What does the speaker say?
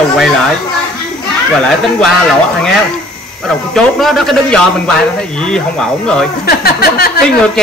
Quay lại tính qua lộ thằng nghe. Bắt đầu cái chốt đó, đó cái đứng dò mình hoài, thấy gì không ổn rồi. Đi ngược.